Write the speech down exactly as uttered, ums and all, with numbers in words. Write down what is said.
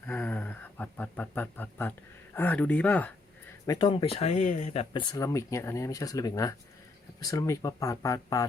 อ่า ปัดปัดปัดปัดปัดปัดอ่า ดูดีป่ะ ไม่ต้องไปใช้แบบเป็นเซรามิกเนี่ย อันนี้ไม่ใช่เซรามิกนะ เป็นเซรามิกมาปาดปาดปาด